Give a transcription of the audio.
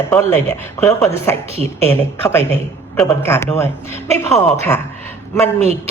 ต้นเลยเนี่ยคุณก็ควรจะใส่ขีด A เล็กเข้าไปในกระบวนการด้วย ไม่พอค่ะ มันมี